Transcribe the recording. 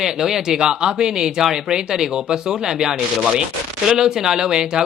လုပ်ရက်တွေကအားပေးနေကြတဲ့ပရိသတ်တွေကိုပစိုးလှန်ပြနေကြလို့ပါပဲ။သူတို့လုပ်ချင်တာလုပ်မယ်ဒါ။